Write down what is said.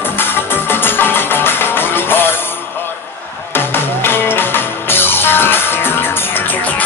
গুরু ঘর।